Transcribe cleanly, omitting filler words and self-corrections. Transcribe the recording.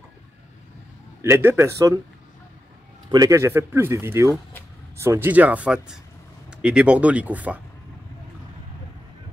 Les deux personnes pour lesquelles j'ai fait plus de vidéos sont DJ Arafat et Debordo Leekunfa.